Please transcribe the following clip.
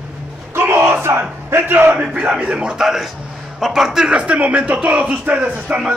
¿Cómo osan entrar a mi pirámide, mortales? A partir de este momento todos ustedes están mal.